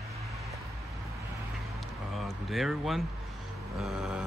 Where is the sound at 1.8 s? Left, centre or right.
Centre.